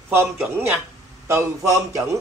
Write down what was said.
Form chuẩn nha, từ form chuẩn.